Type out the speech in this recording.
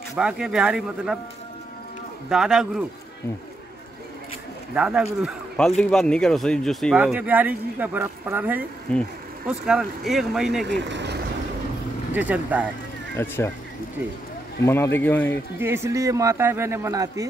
बांके बिहारी मतलब दादा गुरु। दादा गुरु। फालतू की बात नहीं करो, सही जो सही। बांके बिहारी जी का पर्व है। उस कारण एक महीने के जो चलता है। अच्छा जी। मनाते क्यों हैं? जी इसलिए माताएं बहनें मनाती।